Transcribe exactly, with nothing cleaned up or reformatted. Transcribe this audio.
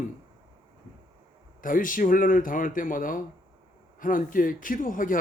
다윗이 환난을 당할 때마다 하나님께 기도하게.